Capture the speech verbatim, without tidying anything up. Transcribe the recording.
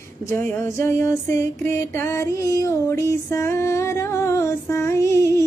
ଜୟ ଜୟ secretary ଓଡ଼ିଶାର ସାଇଁ।